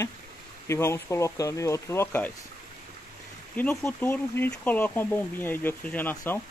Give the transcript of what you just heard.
E vamos colocando em outros locais. E no futuro a gente coloca uma bombinha aí de oxigenação.